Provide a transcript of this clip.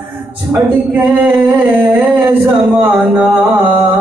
छड़ के ज़माना।